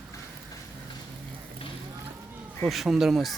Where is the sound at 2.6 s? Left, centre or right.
Centre.